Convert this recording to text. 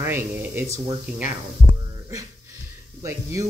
It, it's working out. Or like you